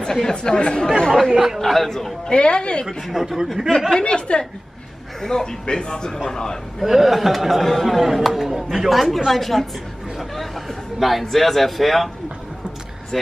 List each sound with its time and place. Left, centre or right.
0.0 s a woman's voice: centre
0.8 s speech: centre
1.3 s speech: centre
1.6 s speech: centre
2.2 s a woman's voice: left
3.1 s speech: centre
4.0 s a woman's voice: left
6.8 s a man's voice: centre
13.1 s speech: centre